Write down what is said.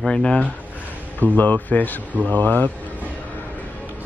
Right now, blowfish blow up.